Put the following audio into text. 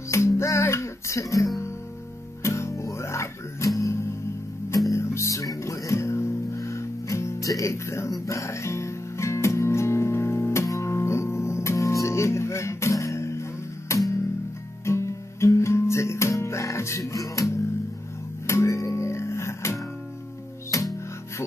That you tell, well, I believe them so well. Take them back. Oh, take them back. Take them back to your red house.